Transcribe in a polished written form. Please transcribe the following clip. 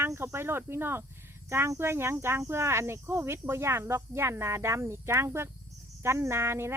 างเข้าไปโลดพี่น้องกางเพื่อหยังกางเพื่ออันนี้โควิดบ่ย่านดอกย่านหนาดำนี่กางเพื่อ กันหนานี่แหละ